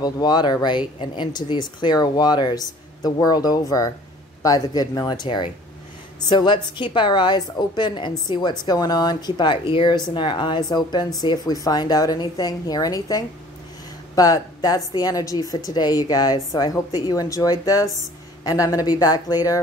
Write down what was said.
Water, right, and into these clearer waters the world over by the good military. So let's keep our eyes open and see what's going on. Keep our ears and our eyes open. See if we find out anything, hear anything. But that's the energy for today, you guys. So I hope that you enjoyed this, and I'm going to be back later.